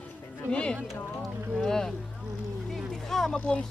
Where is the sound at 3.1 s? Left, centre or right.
Centre.